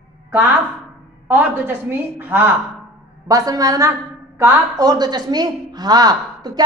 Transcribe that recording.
काफ और दो चश्मी हा। बात समझ में आ रहा ना? काफ और दो चश्मी हा। तो क्या